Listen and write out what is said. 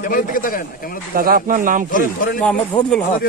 চাচা, আপনার নাম কি? মোহাম্মদ ফজলুল হক।